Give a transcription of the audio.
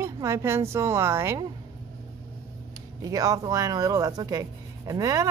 My pencil line. If you get off the line a little, that's okay. And then